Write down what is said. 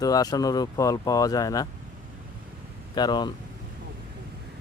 আশানুরূপ ফল পাওয়া যায় না, কারণ।